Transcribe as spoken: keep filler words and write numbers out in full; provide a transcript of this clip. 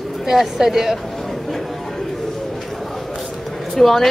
Yes, I do. You want it?